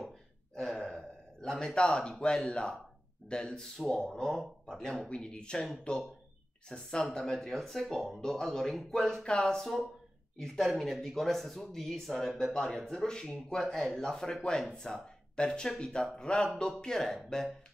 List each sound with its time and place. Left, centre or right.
0.6 s gasp: centre
1.4 s speech: centre